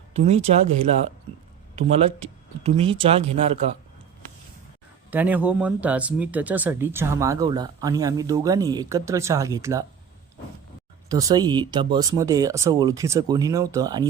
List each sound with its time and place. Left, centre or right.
0.1 s speech: centre
1.7 s speech: centre
5.1 s speech: centre
11.1 s speech: centre